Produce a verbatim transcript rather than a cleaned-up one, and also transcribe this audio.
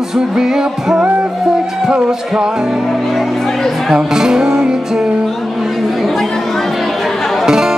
Would be a perfect postcard. How do you do?